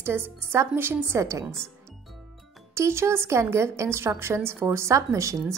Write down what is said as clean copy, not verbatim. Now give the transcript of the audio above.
Is submission settings. Teachers can give instructions for submissions